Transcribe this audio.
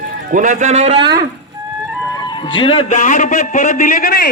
कुणाचा नवरा? जिनं 10 रुपये परत दिले का नाही?